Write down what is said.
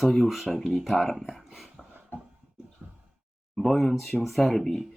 Sojusze militarne. Bojąc się Serbii,